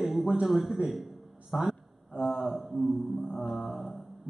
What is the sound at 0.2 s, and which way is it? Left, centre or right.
A man's voice, centre.